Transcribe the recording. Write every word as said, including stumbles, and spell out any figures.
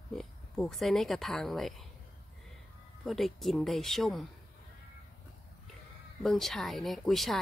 เนี่ยปลูกใส่ในกระถางไว้ พอได้กินได้ชม เบิ่งฉ่ายเนี่ยกุยช่าย